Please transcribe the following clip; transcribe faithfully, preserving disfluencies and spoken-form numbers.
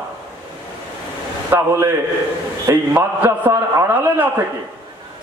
তাহলে এই মাদ্রাসার আড়ালে না থেকে।